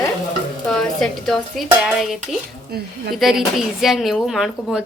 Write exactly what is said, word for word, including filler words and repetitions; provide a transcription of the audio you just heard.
Set dosa ತಯಾರಾಗೈತಿ. ಇದೇ ರೀತಿ ಈಸಿಯಾಗಿ ನೀವು ಮಾಡ್ಕೋಬಹುದು.